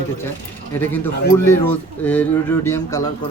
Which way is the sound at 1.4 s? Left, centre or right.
Centre.